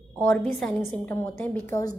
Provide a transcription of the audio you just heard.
और भी sign symptom होते हैं because.